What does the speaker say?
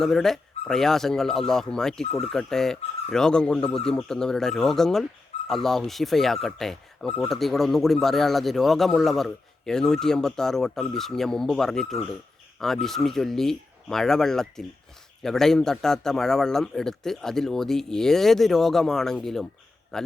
വരുടെ പ്രയാസങ്ങൾ അള്ളാഹു മാറ്റിക്കൊടുക്കട്ടെ. രോഗം കൊണ്ട് ബുദ്ധിമുട്ടുന്നവരുടെ രോഗങ്ങൾ അള്ളാഹു ശിഫയാക്കട്ടെ. അപ്പോൾ കൂട്ടത്തിൽ കൂടെ ഒന്നും കൂടി പറയാനുള്ളത്, രോഗമുള്ളവർ 786 വട്ടം ബിസ്മി ഞാൻ മുമ്പ് പറഞ്ഞിട്ടുണ്ട്. ആ ബിസ്മി ചൊല്ലി മഴവെള്ളത്തിൽ, എവിടെയും തട്ടാത്ത മഴവെള്ളം എടുത്ത് അതിൽ ഓതി ഏത് രോഗമാണെങ്കിലും.